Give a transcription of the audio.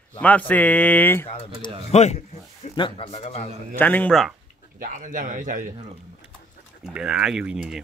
ꯃꯥꯞꯁꯦ꯫ ꯍꯣꯏ, ꯅꯪ ꯆꯥꯅꯤꯡꯕ꯭ꯔꯣ? ꯕꯦꯅꯥꯒꯤ ꯍꯨꯏꯅꯤꯁꯦ꯫